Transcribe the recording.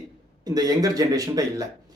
இந்த யங்கர் ஜென்ரேஷன்ட்ட இல்லை.